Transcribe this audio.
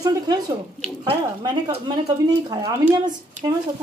খেয়েছো? खाया? मैंने कभी नहीं खाया। आमिनिया में फेमस होता।